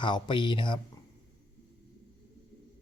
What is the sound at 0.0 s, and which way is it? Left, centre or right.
Speech, centre.